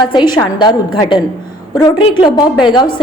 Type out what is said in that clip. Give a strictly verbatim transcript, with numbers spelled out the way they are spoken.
चे शानदार उद्घाटन. Rotary club of Belgaum.